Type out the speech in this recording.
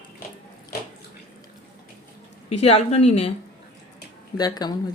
পিসির আলুটা নিয়ে নে, দেখ কেমন হয়েছে।